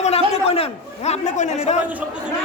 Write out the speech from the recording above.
আপনি কই নেন? হ্যাঁ, আপনি কই নেন এটা?